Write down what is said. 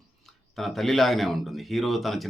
తన తల్లిలాగానే ఉంటుంది. హీరో తన చిన్న